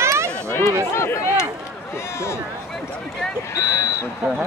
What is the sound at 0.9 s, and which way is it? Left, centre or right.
Speech, left.